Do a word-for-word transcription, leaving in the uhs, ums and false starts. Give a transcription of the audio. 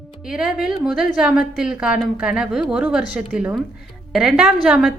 இரவில் முதல் ஜாமத்தில் காணும் கனவு ஒரு வருஷத்திலும், இரண்டாம் ஜாம.